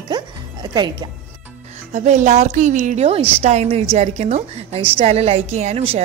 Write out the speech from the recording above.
കഴിക്കാം. അപ്പോൾ എല്ലാവർക്കും ഈ വീഡിയോ ഇഷ്ടമായെന്ന് വിചാരിക്കുന്നു. ഇഷ്ടമായാലും ലൈക്ക് ചെയ്യാനും ഷെയർ.